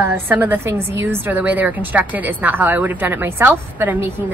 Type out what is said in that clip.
Some of the things used or the way they were constructed is not how I would have done it myself, but I'm making